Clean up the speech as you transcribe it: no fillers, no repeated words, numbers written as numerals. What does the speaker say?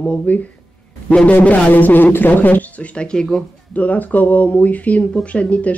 Domowych. No dobra, ale zmień trochę, coś takiego. Dodatkowo mój film poprzedni też.